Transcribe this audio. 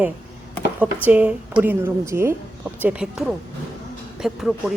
법제 보리 누룽지, 법제 100% 보리.